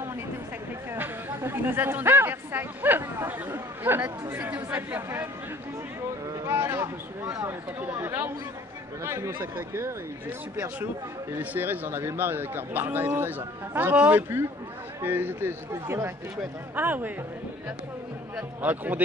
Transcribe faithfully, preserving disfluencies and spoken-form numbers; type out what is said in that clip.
On était au Sacré-Cœur. Ils nous attendaient à Versailles. Et on a tous été au Sacré-Cœur. Euh, moi, je me souviens, une fois, on est parti à la Défense. On a fini au Sacré-Cœur et il faisait super chaud. Et les C R S, ils en avaient marre avec leur barda et tout ça. Ils en, ils en pouvaient plus. Et c'était, c'était voilà, c'était chouette. Hein. Ah ouais. La fois où ils nous attendaient. Macron.